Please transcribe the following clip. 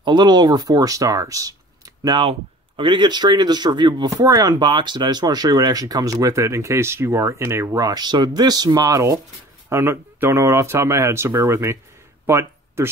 A little over 4 stars. Now, I'm going to get straight into this review, but before I unbox it, I just want to show you what actually comes with it in case you are in a rush. So this model, I don't know it off the top of my head, so bear with me, but there's